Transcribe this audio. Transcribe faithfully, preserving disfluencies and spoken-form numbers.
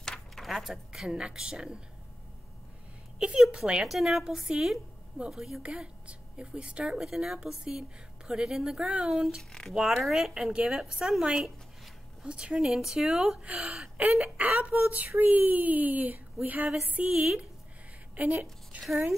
That's a connection. If you plant an apple seed, what will you get? If we start with an apple seed, put it in the ground, water it, and give it sunlight, it will turn into an apple tree. We have a seed, and it turns